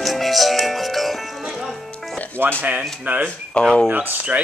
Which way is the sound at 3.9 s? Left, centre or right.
Right.